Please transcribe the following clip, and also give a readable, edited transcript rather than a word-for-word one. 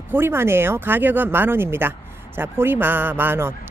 포리마네요. 가격은 10,000원입니다. 자, 포리마 10,000원.